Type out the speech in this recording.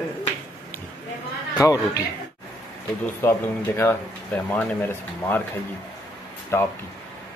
खाओ रोटी। तो दोस्तों आप लोगों ने देखा रहमान ने मेरे से मार खाई टॉप की।